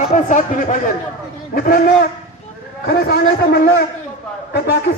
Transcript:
आपण साथ दिली पाहिजे. मित्रांनो, खरं सांगायचं म्हणलं तर बाकी.